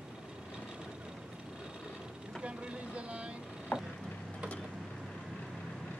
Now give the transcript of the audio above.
You can release the line.